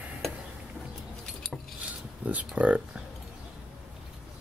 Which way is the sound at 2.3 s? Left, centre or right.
Right.